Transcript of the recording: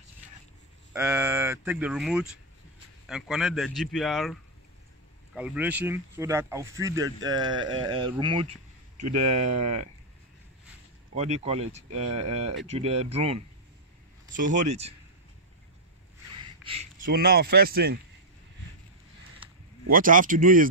Take the remote and connect the GPR calibration so that I'll feed the remote to the, what do you call it, to the drone. So hold it. So now first thing, what I have to do is